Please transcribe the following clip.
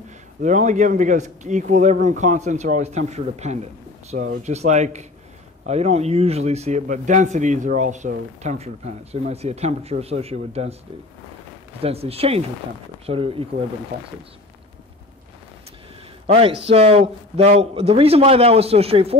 They're only given because equilibrium constants are always temperature dependent. So just like you don't usually see it, but densities are also temperature dependent. So you might see a temperature associated with density. Densities change with temperature, so do equilibrium constants. All right, so the reason why that was so straightforward